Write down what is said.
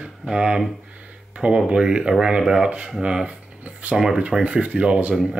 Probably around about somewhere between $50 and